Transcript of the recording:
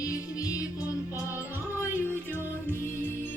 Вікон палають огні.